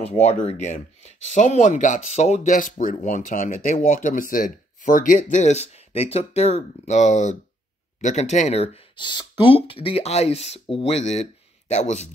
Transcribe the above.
Water again. Someone got so desperate one time that they walked up and said, forget this. They took their container, scooped the ice with it that was